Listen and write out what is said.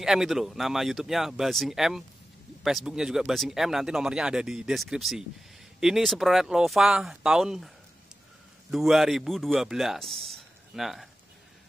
M itu loh, nama YouTube-nya Buzzing M, Facebooknya juga Buzzing M, nanti nomornya ada di deskripsi. Ini Chevrolet Nova tahun 2012. Nah,